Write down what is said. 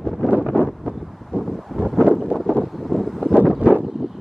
(no speech)